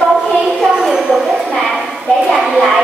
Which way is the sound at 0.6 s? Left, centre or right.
Centre.